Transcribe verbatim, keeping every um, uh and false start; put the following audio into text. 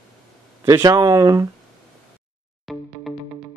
Fish on!